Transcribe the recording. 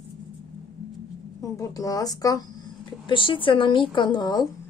Будь ласка, підпишіться на мій канал.